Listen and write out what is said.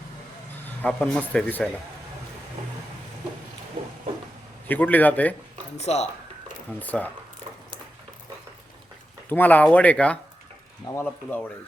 हा पण मस्त आहे दिसायला. ही कुठली जाते? हंसा. हंसा. तुम्हाला आवड आहे का? आम्हाला फुलं आवड आहे.